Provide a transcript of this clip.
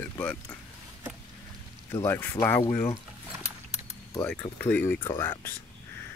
But the like flywheel like completely collapsed.